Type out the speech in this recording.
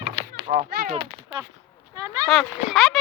Ha, tut hadi. Ha.